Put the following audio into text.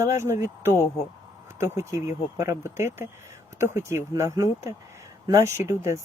Залежно від того, хто хотів його поработити, хто хотів нагнути, наші люди.